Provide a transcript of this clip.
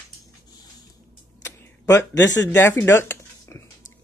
But this is Daffy Duck.